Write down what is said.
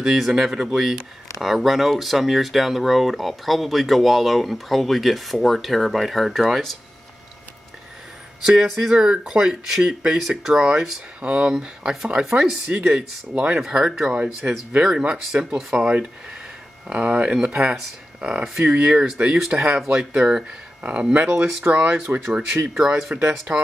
These inevitably run out some years down the road. I'll probably go all out and probably get 4 terabyte hard drives. So yes, these are quite cheap basic drives. I find Seagate's line of hard drives has very much simplified in the past few years. They used to have like their Medalist drives, which were cheap drives for desktop.